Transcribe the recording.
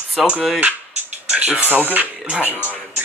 So good. It's so good. Like,